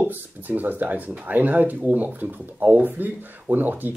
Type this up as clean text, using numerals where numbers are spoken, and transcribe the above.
Beziehungsweise der einzelnen Einheit, die oben auf dem Trupp aufliegt und auch die